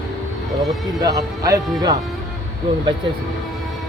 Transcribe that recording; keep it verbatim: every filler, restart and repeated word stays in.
ওরা তিনটা আয় দুইটা বাচ্চা ছিল।